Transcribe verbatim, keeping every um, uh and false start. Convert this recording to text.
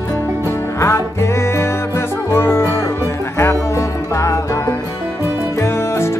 I'd give this world and half of my life just to